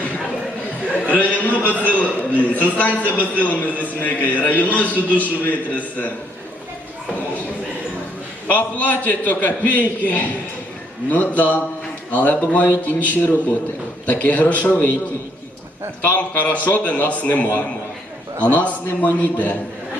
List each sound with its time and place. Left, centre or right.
1.1 s a man's voice: left
8.4 s a man's voice: left
16.0 s a man's voice: left